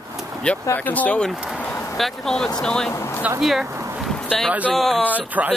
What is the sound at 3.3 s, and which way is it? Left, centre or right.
Speech, centre.